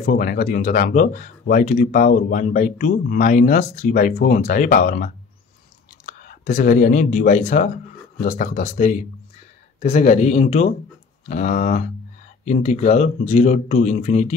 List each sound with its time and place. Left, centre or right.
0.0 s speech: left